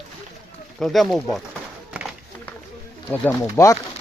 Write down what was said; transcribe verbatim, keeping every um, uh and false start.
Кладемо в бак. Кладемо в бак.